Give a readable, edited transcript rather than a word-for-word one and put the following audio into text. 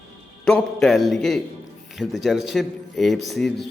Top tyre লিগে খেলতে চাইছে। এএফসির।